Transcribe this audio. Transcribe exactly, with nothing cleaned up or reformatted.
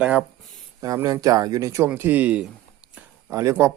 นะครับนะครับ เนื่องจากอยู่ในช่วงที่ อ่าเรียกว่า